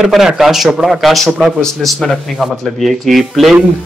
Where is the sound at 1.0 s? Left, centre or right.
Centre.